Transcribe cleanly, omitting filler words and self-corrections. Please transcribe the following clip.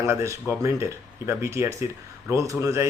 বাংলাদেশ গভর্নমেন্টের কিংবা বিটিআরসির রুলস অনুযায়ী।